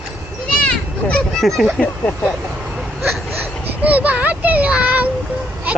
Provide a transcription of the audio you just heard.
பாட்டில் வாங்கும்.